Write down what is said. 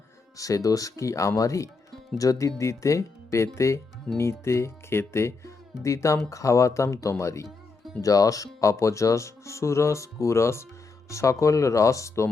সে দোষ কি আমারই? যদি দিতে পেতে নিতে খেতে দিতাম খাওয়াতাম তোমারই। যশ অপযশ সুরস কুরস সকল রস।